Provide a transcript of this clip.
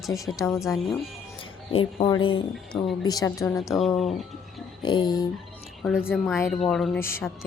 সেটাও জানিও। এরপরে তো বিসর্জনে তো এই হলো যে মায়ের বরণের সাথে।